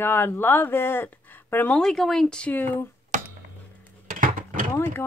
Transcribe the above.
God, love it. But I'm only going to